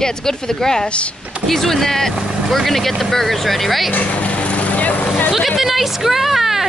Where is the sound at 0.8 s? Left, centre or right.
Left.